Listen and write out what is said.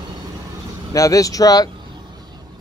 Now this truck